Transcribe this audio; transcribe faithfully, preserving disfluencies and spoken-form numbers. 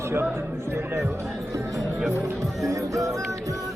Yaptığım müşteriler var. Yakın. Devamlı.